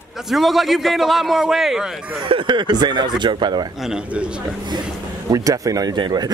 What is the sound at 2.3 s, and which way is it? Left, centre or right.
Speech, right.